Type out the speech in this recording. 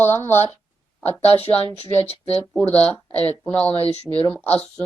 Olan var. Hatta şu an şuraya çıktı. Burada. Evet, bunu almayı düşünüyorum. Asus'un.